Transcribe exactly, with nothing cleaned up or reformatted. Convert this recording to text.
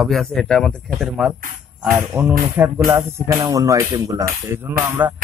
সবই আছে, এটা আমাদের ক্ষেতের মাল। আর অন্য অন্য ক্ষেতগুলো আছে, সেখানে অন্য আইটেমগুলো আছে। এই জন্য আমরা।